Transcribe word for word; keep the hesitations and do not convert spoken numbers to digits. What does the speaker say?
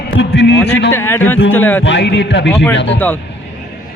বুদ্ধি নিয়েছিল, অনেকটা অ্যাডভান্স কিন্তু চলে গেছে বাইরেটা বেশি গেল। অপর একটি দল।